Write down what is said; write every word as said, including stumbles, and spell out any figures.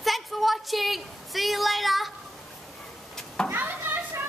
Thanks for watching. See you later. Now we're gonna show.